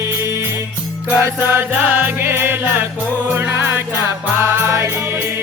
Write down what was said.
कस जगेल कोणाच्या पायी.